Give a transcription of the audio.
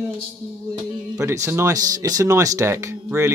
But it's a nice deck, really.